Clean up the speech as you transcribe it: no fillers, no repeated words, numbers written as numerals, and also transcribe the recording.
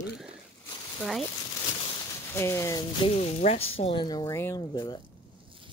Right. And they were wrestling around with it.